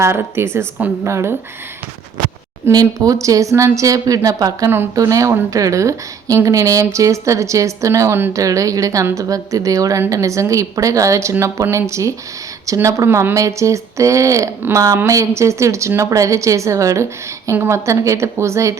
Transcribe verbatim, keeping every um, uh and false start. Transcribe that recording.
హారతి తీసేసుకుంటున్నాడు. నేను పూజ చేసినంతసేపు వీడు నా పక్కన ఉంటూనే ఉంటాడు. ఇంక నేను ఏం చేస్తే అది చేస్తూనే ఉంటాడు. వీడికి అంత భక్తి దేవుడు అంటే నిజంగా. ఇప్పుడే కాదు, చిన్నప్పటి నుంచి. చిన్నప్పుడు మా అమ్మ ఏది చేస్తే మా అమ్మ ఏం చేస్తే వీడు చిన్నప్పుడు అదే చేసేవాడు. ఇంక మొత్తానికైతే పూజ అయితే.